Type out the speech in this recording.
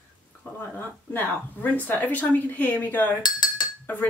Quite like that. Now, rinsed out. Every time you can hear me go, I've rinsed.